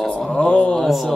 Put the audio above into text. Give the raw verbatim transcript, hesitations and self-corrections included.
Oh.